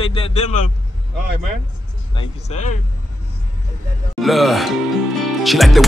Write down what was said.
That demo. All right, man. Thank you, sir. Love. She like the